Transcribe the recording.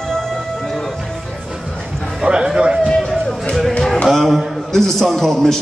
All right, I'm doing it. This is a song called Mission.